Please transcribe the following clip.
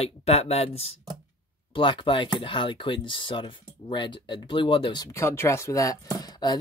Like Batman's black bike and Harley Quinn's sort of red and blue one. There was some contrast with that.